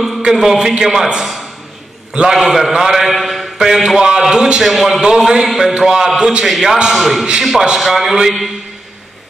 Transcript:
Când vom fi chemați la guvernare pentru a aduce Moldovei, pentru a aduce Iașiului și Pașcaniului.